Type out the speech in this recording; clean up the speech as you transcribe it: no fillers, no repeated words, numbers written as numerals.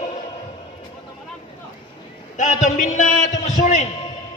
Tang tombinna to masuling.